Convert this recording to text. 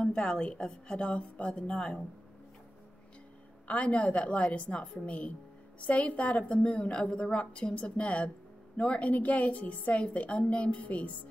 Valley of Hadath by the Nile. I know that light is not for me, save that of the moon over the rock tombs of Neb, nor any gaiety save the unnamed feast.